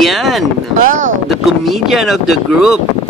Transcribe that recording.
Yan, Oh. the comedian of the group.